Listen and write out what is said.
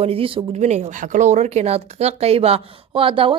Waan idiin soo gudbinaya. Waxaa kaloo wararkeena aad kaga qayba oo aad daawan.